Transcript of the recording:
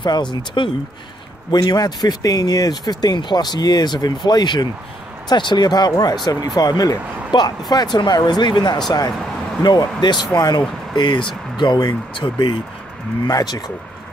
2002, when you add 15 years, 15 plus years of inflation, it's actually about right, 75 million. But the fact of the matter is, leaving that aside, you know what? This final is going to be magical.